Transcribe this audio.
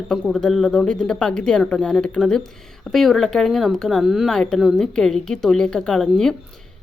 അല്പം കൂടുതലുള്ളതുകൊണ്ട് ഇതിന്റെ പകുതിയാണ് കേട്ടോ ഞാൻ എടുക്കുന്നത്. അപ്പോൾ ഈ ഉരുളക്കിഴങ്ങ് നമുക്ക് നന്നായിട്ട് തന്നെ ഒന്ന് കഴുകി തൊലിയൊക്കെ കളഞ്ഞ്.